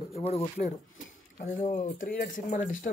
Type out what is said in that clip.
ఎవడు కొట్టలేడు. అదేదో 3 ఇడియట్స్ సినిమాలో డిస్టర్బ్.